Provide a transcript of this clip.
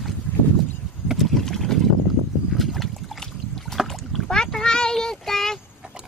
Wat ga je?